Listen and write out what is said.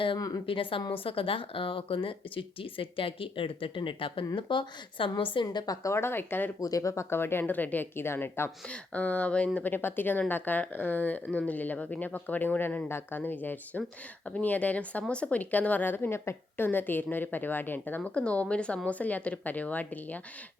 പിന്നെ സമൂസ ഒക്കെ ഇതാ ഒക്കെ ഒന്ന് ചുറ്റി സെറ്റാക്കി എടുത്തിട്ടുണ്ട് കേട്ടോ. അപ്പോൾ ഇന്നിപ്പോൾ സമൂസ ഉണ്ട്, പക്കവട കഴിക്കാനൊരു പുതിയപ്പോൾ പക്കവടയാണ് റെഡിയാക്കിയതാണ് കേട്ടോ. അപ്പോൾ ഇന്ന് പിന്നെ പത്തിരി ഒന്നും ഉണ്ടാക്കാൻ ഒന്നുമില്ലല്ലോ, അപ്പോൾ പിന്നെ പക്കവടയും കൂടെയാണ് ഉണ്ടാക്കാമെന്ന് വിചാരിച്ചു. അപ്പോൾ ഇനി ഏതായാലും സമൂസ പൊരിക്കാന്ന് പറഞ്ഞാൽ പിന്നെ പെട്ടെന്ന് തീരുന്ന ഒരു പരിപാടിയാണ് കേട്ടോ. നമുക്ക് നോമ്പിന് സമൂസ ഇല്ലാത്തൊരു പരിപാടിയില്ല.